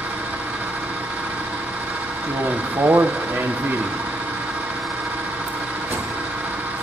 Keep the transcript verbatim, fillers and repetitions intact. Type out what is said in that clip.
Rolling forward and feeding.